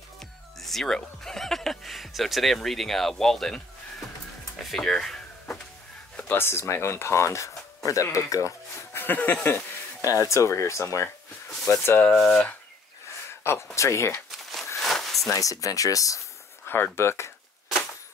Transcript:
Zero. So today I'm reading Walden. I figure the bus is my own pond. Where'd that book go? It's over here somewhere. But, oh, it's right here. It's nice, adventurous, hard book.